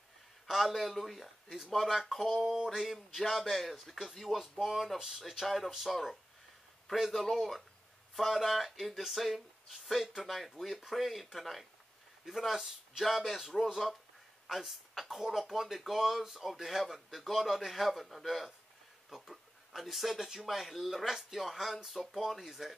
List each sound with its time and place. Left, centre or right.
0.5 s speech: centre
2.3 s speech: centre